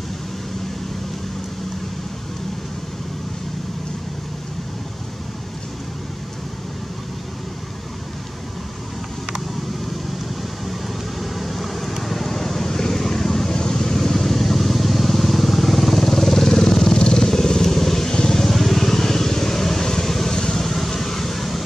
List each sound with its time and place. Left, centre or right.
10.7 s vehicle: centre
18.1 s vehicle: left
18.4 s vehicle: centre